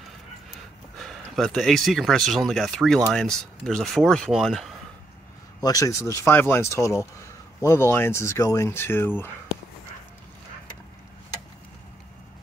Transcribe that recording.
But the AC compressor's only got 3 lines. There's a fourth one. Well, actually, so there's 5 lines total. One of the lines is going to